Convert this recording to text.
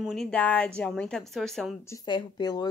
Imunidade, aumenta a absorção de ferro pelo